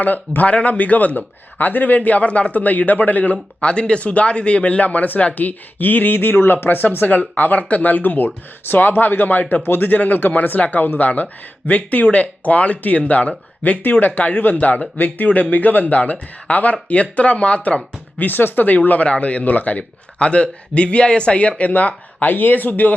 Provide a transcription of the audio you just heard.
ഭരണ മികവെന്നും അതിനുവേണ്ടി അവർ നടത്തുന്ന ഇടപെടലുകളും അതിന്റെ സുതാര്യതയും എല്ലാം മനസ്സിലാക്കി ഈ രീതിയിലുള്ള പ്രശംസകൾ അവർക്ക് നൽകുമ്പോൾ സ്വാഭാവികമായിട്ട് പൊതുജനങ്ങൾക്ക് മനസ്സിലാക്കാവുന്നതാണ് വ്യക്തിയുടെ ക്വാളിറ്റി എന്താണ്, വ്യക്തിയുടെ കഴിവെന്താണ്, വ്യക്തിയുടെ മികവെന്താണ്, അവർ എത്രമാത്രം വിശ്വസ്തതയുള്ളവരാണ് എന്നുള്ള കാര്യം. അത് ദിവ്യ എസ് അയ്യർ എന്ന IAS ഉദ്യോഗസ്ഥ.